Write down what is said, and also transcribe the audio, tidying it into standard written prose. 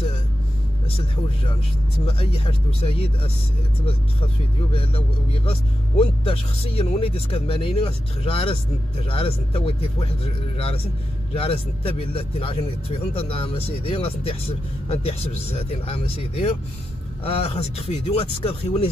S lḥujja, tsemma ay ḥaja tusa-yi-d, tsemma ad ggex xas vidéo bi anna wwiɣ-as, u netta cexṣiyan, wenni d-iskad manaya-nni, as-ggex jar-as d netta, jar-as d netta, wa ittidef waḥed jar-asen, jar-as d netta billah tinɛacin yeṭṭef-itent, nɛam a sidi, as-tent-iḥseb zzat, nɛam a sidi. Xas ggex vidéo, ad teskadex i wenni.